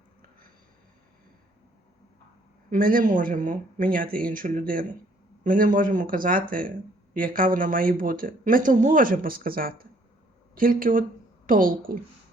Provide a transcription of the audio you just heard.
Ми не можемо міняти іншу людину. Ми не можемо казати, яка вона має бути. Ми то можемо сказати. Тільки от толку.